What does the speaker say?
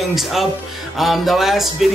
Things up. The last video.